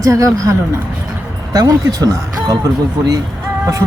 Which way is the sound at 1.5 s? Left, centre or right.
Right.